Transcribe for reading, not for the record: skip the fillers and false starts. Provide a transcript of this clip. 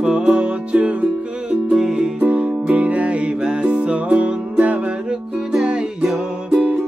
フォーチュンクッキー。未来はそんな悪くないよ。